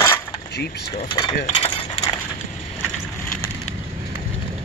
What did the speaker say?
Jeep stuff, I guess.